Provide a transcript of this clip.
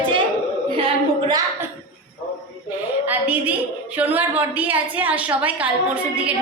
হ্যাঁ, মুগরা আর দিদি সোনু আর বড়দি আছে, আর সবাই কাল পরশুর দিকে।